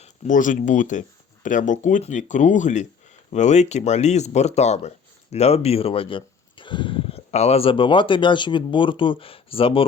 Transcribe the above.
Можуть бути прямокутні, круглі, великі, малі, з бортами для обігрування. Але забивати м'яч від борту заборонено.